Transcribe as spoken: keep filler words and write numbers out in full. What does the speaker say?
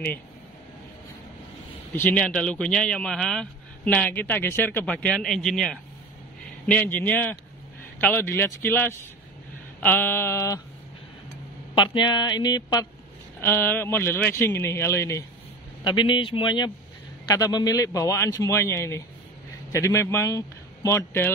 Ini. Di sini ada logonya Yamaha. Nah, kita geser ke bagian engine-nya. Ini engine-nya kalau dilihat sekilas uh, partnya ini part uh, model racing ini kalau ini. Tapi ini semuanya kata pemilik bawaan semuanya ini. Jadi memang model.